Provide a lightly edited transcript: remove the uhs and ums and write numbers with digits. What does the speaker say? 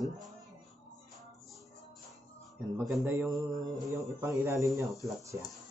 Yan, maganda yung pang ilalim niya, flat siya.